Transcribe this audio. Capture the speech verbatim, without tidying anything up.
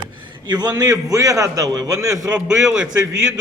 І вони вигадали, вони зробили це відео.